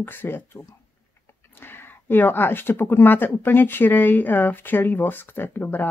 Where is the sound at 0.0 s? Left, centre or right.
Left.